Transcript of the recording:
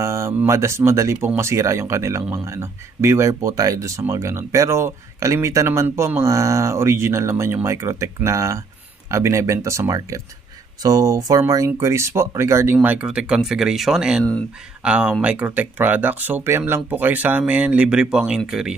Madali pong masira yung kanilang mga ano. Beware po tayo doon sa mga ganun. Pero kalimitan naman po mga original naman yung Microtek na binebenta sa market. So for more inquiries po regarding Microtek configuration and Microtek products, so PM lang po kayo sa amin, libre po ang inquiry.